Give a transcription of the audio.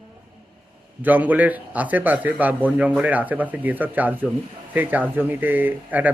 জঙ্গলের আশেপাশে বা বন জঙ্গলের আশেপাশে যেসব চাষ জমি, সেই চাষ জমিতে একটা।